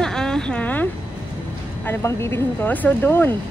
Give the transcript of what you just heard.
Aha. Ano bang bibilhin ko? So, doon.